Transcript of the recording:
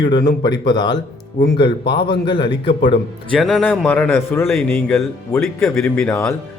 படிப்பதால் உங்கள் பாவங்கள் அழிக்கப்படும். ஜனன மரண சுழலை நீங்கள் ஒழிக்க விரும்பினால்.